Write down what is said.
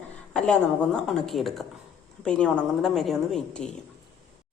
അല്ലാതെ നമുക്കൊന്ന് ഉണക്കിയെടുക്കാം. അപ്പോൾ ഇനി ഉണങ്ങുന്നിടം വരെ ഒന്ന് വെയിറ്റ് ചെയ്യും.